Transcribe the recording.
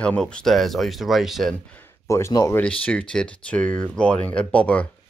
Helmet upstairs I used to race in, but it's not really suited to riding a bobber.